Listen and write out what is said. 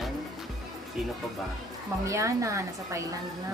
Sino pa ba? Ma'am Yana, nasa Thailand na.